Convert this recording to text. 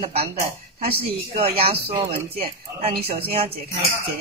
的版本，它是一个压缩文件。那你首先要解。